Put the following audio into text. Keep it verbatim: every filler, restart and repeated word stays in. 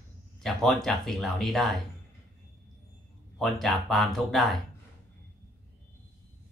จะพ้นจากสิ่งเหล่านี้ได้ พ้นจากความทุกข์ได้